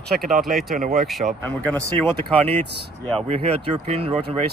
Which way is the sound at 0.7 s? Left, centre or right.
Right.